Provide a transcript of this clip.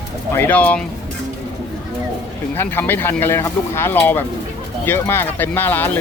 หอยดอง ถึงขั้นทำไม่ทันกันเลยนะครับ ลูกค้ารอแบบเยอะมากเต็มหน้าร้านเลย